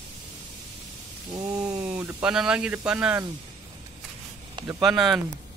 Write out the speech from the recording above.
Depanan lagi, depanan. Depanan.